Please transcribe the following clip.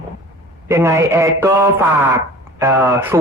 ยังไงแอดก็ฝาก